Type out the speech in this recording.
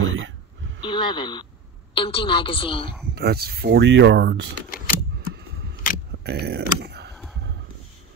11. Empty magazine. That's 40 yards. And